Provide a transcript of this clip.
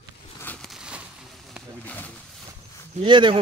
ये देखो।